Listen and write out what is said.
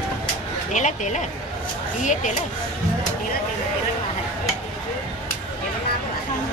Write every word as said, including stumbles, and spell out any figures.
තෙල තෙල ඊයේ තෙල තෙල තෙල තෙල.